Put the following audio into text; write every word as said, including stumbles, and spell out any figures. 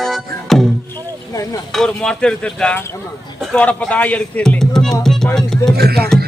என்ன என்ன? ஒரு முறத்தை எடுத்துட்டா தொடப்பதான் எடுக்க தெரியல. இல்லம்மா, தெரியல.